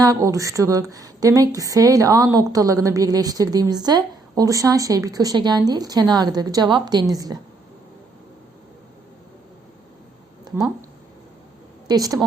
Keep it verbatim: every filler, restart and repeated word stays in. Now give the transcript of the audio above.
Oluşturur. Demek ki F ile A noktalarını birleştirdiğimizde oluşan şey bir köşegen değil, kenardır. Cevap Denizli. Tamam. Geçtim.